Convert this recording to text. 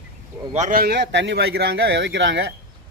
வர்றாங்க, தண்ணி பாய்க்கிறாங்க, விதைக்கிறாங்க.